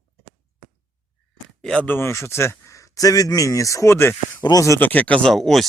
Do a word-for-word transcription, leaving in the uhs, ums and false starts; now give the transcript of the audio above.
Я думаю, що це, це відмінні сходи. Розвиток, я казав, ось.